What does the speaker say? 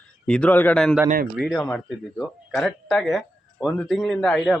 ಇದ್ರೊಳಗಡೆಯಿಂದಾನೇ video ಮಾಡ್ತಿದ್ದಿದ್ದು. ಕರೆಕ್ಟಾಗಿ ಒಂದು ತಿಂಗಳಿಂದ ಐಡಿಯಾ.